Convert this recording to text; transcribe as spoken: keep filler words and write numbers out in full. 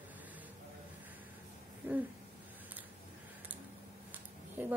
हम्म। एक बार।